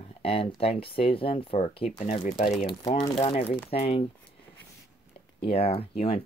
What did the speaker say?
And thanks, Susan, for keeping everybody informed on everything. Yeah, you and